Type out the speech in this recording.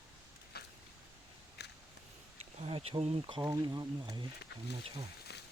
พาชมคลองน้ำไหลธรรมชาติ